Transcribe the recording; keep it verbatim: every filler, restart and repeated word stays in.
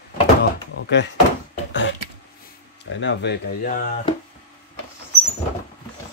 Rồi, ok. Đấy là về cái uh,